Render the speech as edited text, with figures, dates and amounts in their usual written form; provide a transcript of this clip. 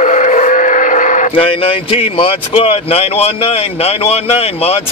919 Mod Squad, 919, 919 Mod.